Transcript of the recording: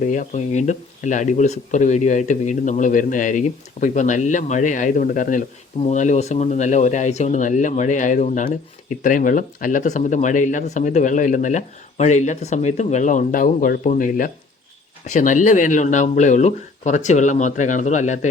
ചെയ്യുക. അപ്പോൾ വീണ്ടും നല്ല അടിപൊളി സൂപ്പർ വീഡിയോ ആയിട്ട് വീണ്ടും നമ്മൾ വരുന്നതായിരിക്കും. അപ്പോൾ ഇപ്പോൾ നല്ല മഴ ആയതുകൊണ്ട്, കാരണമല്ലോ ഇപ്പോൾ 3-4 ദിവസം കൊണ്ട് നല്ല ഒരാഴ്ച കൊണ്ട് നല്ല മഴ ആയതുകൊണ്ടാണ് ഇത്രയും വെള്ളം. അല്ലാത്ത സമയത്ത് മഴയില്ലാത്ത സമയത്ത് വെള്ളമില്ലെന്നല്ല, മഴയില്ലാത്ത സമയത്തും വെള്ളം ഉണ്ടാവും, കുഴപ്പമൊന്നുമില്ല. പക്ഷേ നല്ല വേനലുണ്ടാകുമ്പോഴേ ഉള്ളൂ കുറച്ച് വെള്ളം മാത്രമേ കാണത്തുള്ളൂ. അല്ലാത്ത.